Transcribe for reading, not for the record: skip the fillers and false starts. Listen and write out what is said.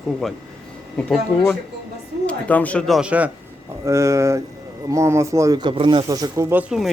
Упакувати. Упакувати. Ще ковбасу, Там ще, да, ще мама Славіка принесла ще ковбасу. Ми